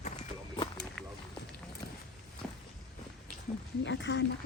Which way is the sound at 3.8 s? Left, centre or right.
Left.